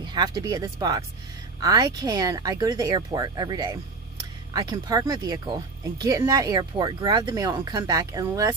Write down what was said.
You have to be at this box. I go to the airport every day. I can park my vehicle and get in that airport, grab the mail, and come back in less